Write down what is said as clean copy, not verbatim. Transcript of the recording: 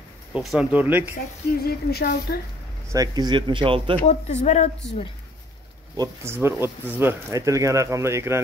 94lik 876 876 31 31. 31 31. Aytilgan raqamlar ekran.